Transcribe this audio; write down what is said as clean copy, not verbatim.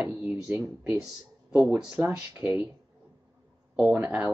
Using this forward slash key on our